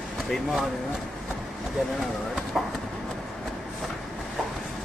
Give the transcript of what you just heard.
Kıyma haline gelene kadar.